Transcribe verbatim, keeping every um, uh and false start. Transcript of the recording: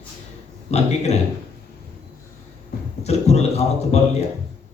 நான் கேட்குறேன், திருக்குறளில் காமத்துப்பால் இல்லையா?